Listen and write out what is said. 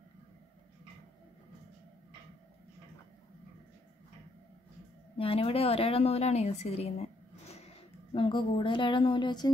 ഞാനിവിടെ ഒരഴ നൂലാണ് യൂസ് ചെയ്തിരിക്കുന്നത്. നമുക്ക് കൂടുതൽ അഴ നൂല് വെച്ച്.